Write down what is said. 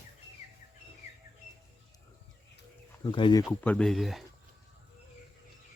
તો ગાઈઝ, એક ઉપર બેસી જાય.